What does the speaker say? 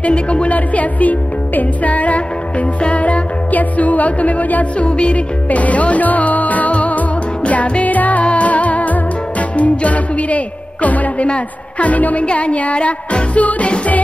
Pretende con burlarse así, pensará, pensará que a su auto me voy a subir, pero no, ya verá, yo no subiré como las demás, a mí no me engañará su deseo.